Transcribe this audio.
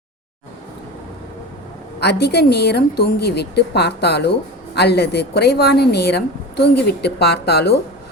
அதிக நேரம் தூங்கிவிட்டு பார்த்தாலோ அல்லது குறைவான நேரம் தூங்கிவிட்டு பார்த்தாலோ.